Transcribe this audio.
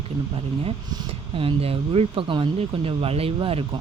இருக்குன்னு பாருங்கள். அந்த உள் பக்கம் வந்து கொஞ்சம் வளைவாக இருக்கும்.